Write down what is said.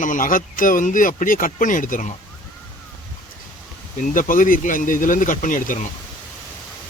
நம்ம நகத்தை வந்து அப்படியே கட் பண்ணி எடுத்துடணும். இந்த பகுதி இருக்குல்ல, இந்த இதுலேருந்து கட் பண்ணி எடுத்துடணும்.